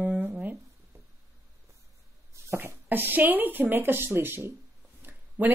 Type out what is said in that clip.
Right. Okay. A sheni can make a shlishi when it